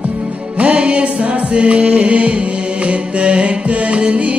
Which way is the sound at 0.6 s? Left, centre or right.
Right.